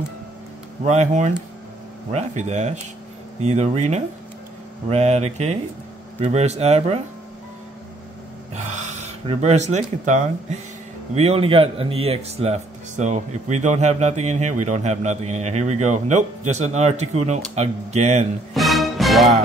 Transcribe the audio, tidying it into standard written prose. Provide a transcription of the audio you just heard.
Rhyhorn, Rapidash, Nidorina, Raticate, Reverse Abra, Reverse Lickitung. We only got an EX left, so if we don't have nothing in here, we don't have nothing in here. Here we go. Nope, just an Articuno again. Wow.